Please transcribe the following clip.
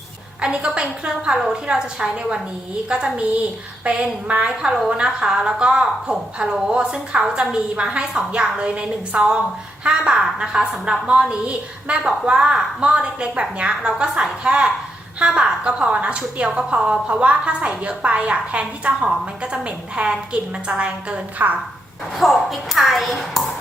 อันนี้ก็เป็นเครื่องพะโล้ที่เราจะใช้ในวันนี้ก็จะมีเป็นไม้พะโล้นะคะ แล้วก็ผงพะโล้ซึ่งเขาจะมีมาให้ 2 อย่างเลยใน 1 ซอง 5 บาทนะคะสำหรับหม้อนี้แม่บอกว่าหม้อเล็กๆ แบบนี้เราก็ใส่แค่ 5 บาทก็พอนะชุดเดียวก็พอ เพราะว่าถ้าใส่เยอะไปอ่ะแทนที่จะหอมมันก็จะเหม็นแทนกลิ่นมันจะแรงเกินค่ะโขลกพริกไทย